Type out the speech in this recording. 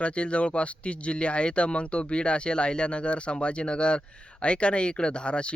जवळपास 30 जिल्हे आहेत. मग तो बीड असेल, अहिल्यानगर, संभाजीनगर, ऐका नाही इकडं धाराशिव.